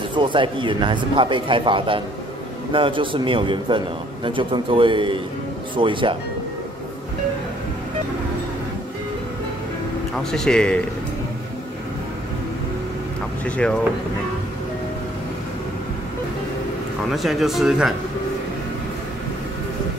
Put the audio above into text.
做在地人呢，还是怕被开罚单？那就是没有缘分了。那就跟各位说一下。好，谢谢。好，谢谢哦。好，那现在就试试看。